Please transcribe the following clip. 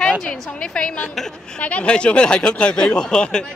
聽住送啲飛蚊，大家你做咩係咁遞俾我啊？